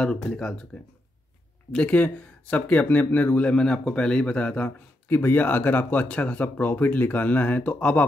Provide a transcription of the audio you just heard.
रुपये निकाल सकें। देखिए सबके अपने अपने रूल है, मैंने आपको पहले ही बताया था कि भैया अगर आपको अच्छा खासा प्रॉफिट निकालना है तो अब।